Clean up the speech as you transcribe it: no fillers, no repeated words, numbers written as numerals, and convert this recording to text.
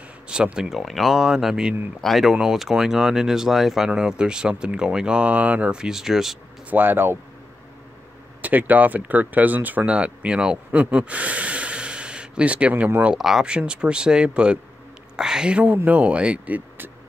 Something going on. I mean, I don't know what's going on in his life. I don't know if there's something going on or if he's just flat out ticked off at Kirk Cousins for not, at least giving him real options per se. But I don't know.